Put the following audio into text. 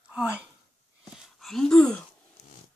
아이, 안 보여요.